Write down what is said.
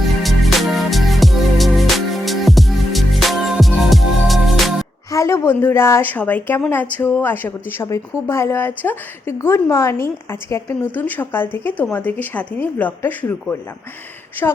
Hello বন্ধুরা, সবাই কেমন আছো? আশা করছি সবাই খুব ভালো আছো। Good morning. আজকে একটা নতুন সকাল থেকে তোমাদেরকে সাথে নিয়ে ব্লগটা শুরু করলাম।